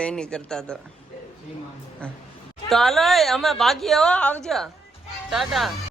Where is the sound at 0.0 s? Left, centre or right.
Centre.